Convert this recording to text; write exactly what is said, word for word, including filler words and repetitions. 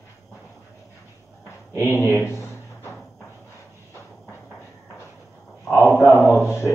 In its outermost shell.